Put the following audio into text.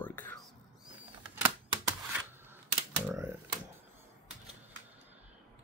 All right.